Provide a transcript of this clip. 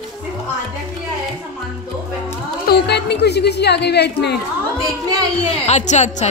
सिर्फ आद्या के लिए आया है सामान तो। तू का इतनी खुशी खुशी आ गई बैठने? वो देखने आई है। अच्छा।